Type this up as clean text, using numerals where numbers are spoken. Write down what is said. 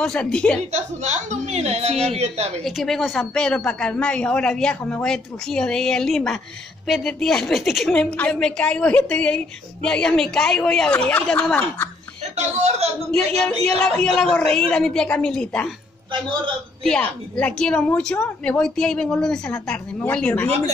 Cosa, tía. Está sudando, mira, en la gaviota, ve. Es que vengo a San Pedro para Calmayo, ahora viajo, me voy a Trujillo, de ahí a Lima. Vete, tía, vete que ya me caigo, ya estoy ahí, ya me caigo, ya ve, ya no va. Está gorda tu tía. Yo la hago reír a mi tía Camilita. Está gorda tu tía. Tía, la quiero mucho, me voy, tía, y vengo lunes en la tarde, me voy a Lima.